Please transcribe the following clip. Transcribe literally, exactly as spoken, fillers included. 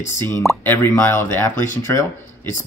It's seen every mile of the Appalachian Trail. It's